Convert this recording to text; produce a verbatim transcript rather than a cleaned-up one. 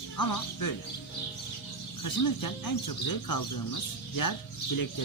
Ama böyle. Kaşınırken en çok zevk aldığımız yer bileklerimiz.